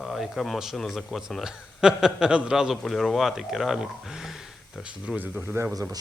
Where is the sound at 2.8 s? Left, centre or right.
Centre.